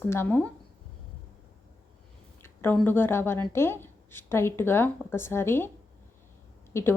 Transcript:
రౌండ్గా రావాలంటే స్ట్రైట్గా ఒకసారి ఇటు.